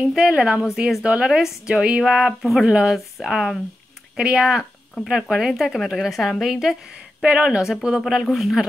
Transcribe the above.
Le damos $10. Yo iba por los... quería comprar 40, que me regresaran 20, pero no se pudo por alguna